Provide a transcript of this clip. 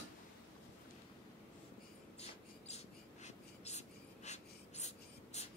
(no speech)